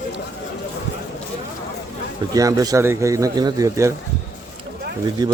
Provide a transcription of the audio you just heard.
તો ક્યાં બેસાડે એ કંઈ નક્કી નથી અત્યારે. વિધિ.